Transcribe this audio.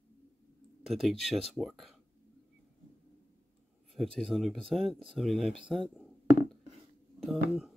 The thing just work. 50, 100%, 79%. Done.